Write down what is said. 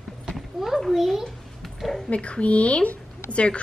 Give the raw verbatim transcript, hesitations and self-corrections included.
McQueen? McQueen? Is there